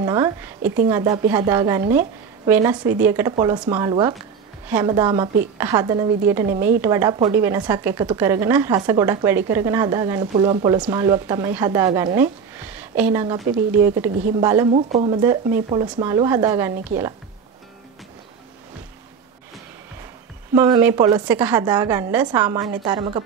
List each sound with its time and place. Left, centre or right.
0.0 s speech: centre
13.5 s speech: right
13.8 s speech: centre
20.5 s speech: centre